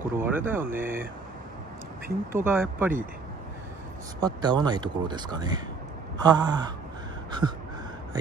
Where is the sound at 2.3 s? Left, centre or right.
Centre.